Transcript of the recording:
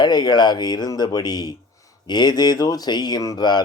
ஏழைகளாக இருந்தபடி ஏதேதோ செய்கின்றார்.